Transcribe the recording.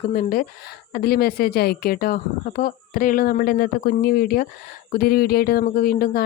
കൊടുക്കുന്നുണ്ട്, അതിൽ മെസ്സേജ് അയക്കുക കേട്ടോ. അപ്പോൾ ഇത്രയേ ഉള്ളൂ നമ്മുടെ ഇന്നത്തെ കുഞ്ഞു വീഡിയോ. പുതിയൊരു വീഡിയോ ആയിട്ട് നമുക്ക് വീണ്ടും കാണാം.